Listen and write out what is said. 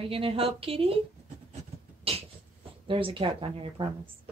Are you going to help, kitty? There's a cat down here, I promise.